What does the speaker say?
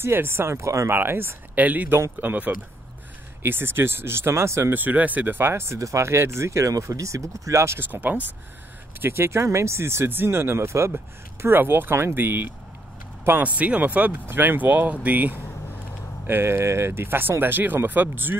Si elle sent un malaise, elle est donc homophobe. Et c'est ce que justement ce monsieur-là essaie de faire, c'est de faire réaliser que l'homophobie, c'est beaucoup plus large que ce qu'on pense. Puis que quelqu'un, même s'il se dit non homophobe, peut avoir quand même des pensées homophobes, puis même voir des façons d'agir homophobes dues.